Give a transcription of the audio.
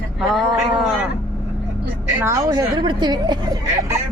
ನಾವು ಹೆದರು ಬಿಡ್ತೀವಿ. And then.